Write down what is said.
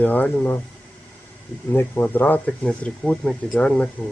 Ідеально. Не квадратик, не трикутник, ідеальна.